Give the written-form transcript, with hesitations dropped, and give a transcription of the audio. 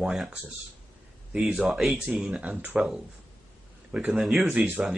y-axis. These are 18 and 12. We can then use these values.